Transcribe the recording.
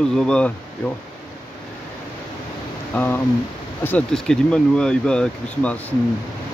Aber ja. Also das geht immer nur über gewissermaßen.